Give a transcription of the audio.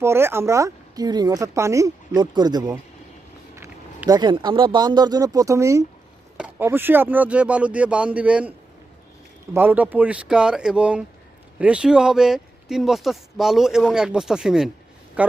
পরে আমরা কিউরিং অর্থাৎ পানি লোড করে দেব। দেখেন, আমরা বান দেওয়ার জন্য প্রথমেই অবশ্যই আপনারা যে বালু দিয়ে বান দিবেন বালুটা পরিষ্কার এবং রেশিও হবে 3 বস্তা বালু এবং 1 বস্তা সিমেন্ট। কারণ